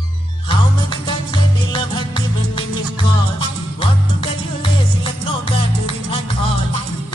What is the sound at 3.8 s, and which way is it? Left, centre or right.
Music, centre.